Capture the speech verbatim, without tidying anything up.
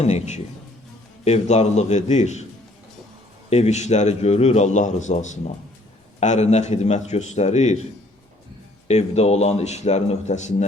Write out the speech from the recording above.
Ki, evdarlıq edir, ev işləri görür Allah rızasına, ərinə xidmət göstərir, evdə olan işlərin öhdəsindən.